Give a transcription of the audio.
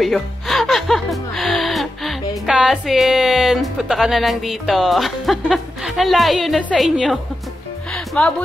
Cousin, punta ka na lang dito. Ang layo na sa inyo. Maabot.